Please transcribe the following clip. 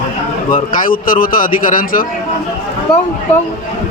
बरं, काय उत्तर होतं अधिकाऱ्यांचं? पाहू पाहू.